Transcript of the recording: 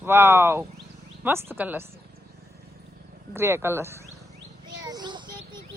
વાવ, મસ્ત કલર છે, grey colour.